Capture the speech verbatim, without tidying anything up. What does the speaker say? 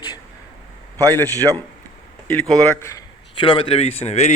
Paylaşacağım. İlk olarak kilometre bilgisini vereyim.